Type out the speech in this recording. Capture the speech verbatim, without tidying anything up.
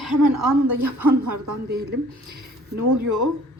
Hemen anında yapanlardan değilim. Ne oluyor?